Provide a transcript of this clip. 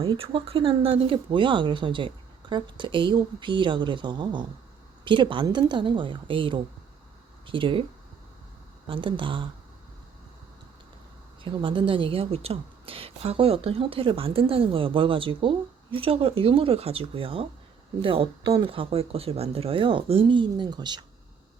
이 조각해 낸다는 게 뭐야? 그래서 이제 craft A of B라 그래서 B를 만든다는 거예요. A로 B를 만든다. 계속 만든다는 얘기하고 있죠. 과거의 어떤 형태를 만든다는 거예요. 뭘 가지고? 유적을, 유물을 가지고요. 근데 어떤 과거의 것을 만들어요? 의미 있는 것이요.